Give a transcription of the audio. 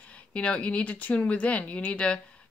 You know, you need to tune within. You need to